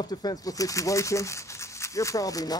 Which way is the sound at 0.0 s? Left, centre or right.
Centre.